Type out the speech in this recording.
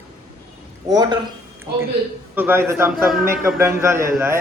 Water. तो guys, आता आमचा मेकअप डन झालेला आहे.